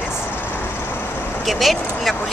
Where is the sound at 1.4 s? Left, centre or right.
Centre.